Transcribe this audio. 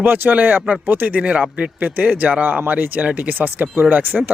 পূর্বাচলে আপনার প্রতিদিনের আপডেট পেতে যারা আমার এই চ্যানেলটিকে সাবস্ক্রাইব করে রাখছেন।